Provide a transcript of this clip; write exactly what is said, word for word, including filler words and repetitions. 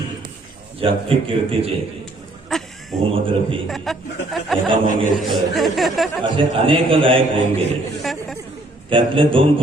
जागतिक कीर्तीचे मोहम्मद रफी, लता मंगेशकर असे अनेक गायक होऊन गेले. त्यातले दोन.